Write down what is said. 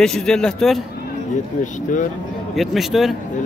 554 74 74.